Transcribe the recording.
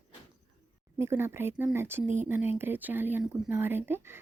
మీకు నా ప్రయత్నం నచ్చింది, నన్ను ఎంకరేజ్ చేయాలి అనుకుంటున్న వారైతే.